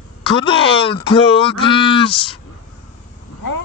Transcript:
Come on, corgis!